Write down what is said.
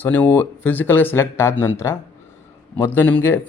So ನೀವು ಫಿಸಿಕಲ್ಗೆ select ಆದ ನಂತರ ಮೊದಲು ನಿಮಗೆ.